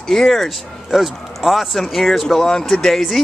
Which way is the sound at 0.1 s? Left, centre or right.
Centre.